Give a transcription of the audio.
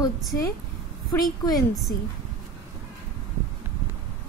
হচ্ছে ফ্রিকোয়েন্সি।